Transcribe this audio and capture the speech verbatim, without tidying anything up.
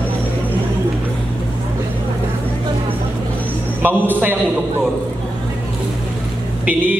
Mahusay akong doktor. Pinili.